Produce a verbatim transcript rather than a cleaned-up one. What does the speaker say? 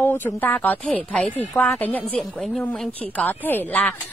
Chúng ta có thể thấy thì qua cái nhận diện của anh Nhung, anh chị có thể là.